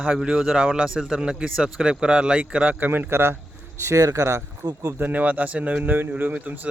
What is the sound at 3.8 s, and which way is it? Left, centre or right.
Speech, right.